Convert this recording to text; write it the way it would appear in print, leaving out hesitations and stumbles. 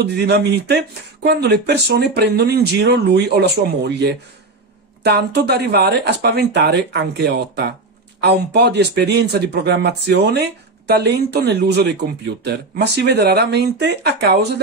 Di dinamite quando le persone prendono in giro lui o la sua moglie, tanto da arrivare a spaventare anche Ota. Ha un po' di esperienza di programmazione, talento nell'uso dei computer, ma si vede raramente a causa